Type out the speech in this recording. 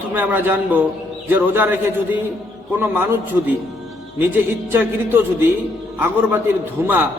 প্রথমে আমরা জানব যে রোজা রেখে যদি কোনো মানুষ যদি নিজে ইচ্ছাকৃত যদি আগরবাতির ধুমা